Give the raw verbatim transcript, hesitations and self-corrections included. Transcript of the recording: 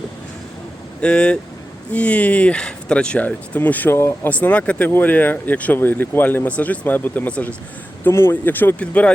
Е, і втрачають, тому що основна категорія, якщо ви лікувальний масажист, має бути масажист. Тому, якщо ви підбираєте